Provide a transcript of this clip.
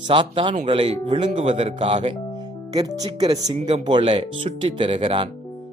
சாத்தான் உங்களை விழுங்குவதற்காக கெர்ச்சிக்கிற சிங்கம் போல சுற்றித் தருகிறான்.